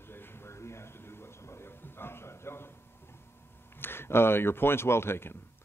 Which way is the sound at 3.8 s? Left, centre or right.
Left.